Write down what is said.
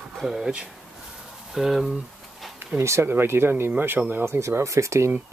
Purge. And you set the rate, you don't need much on there. I think it's about 15.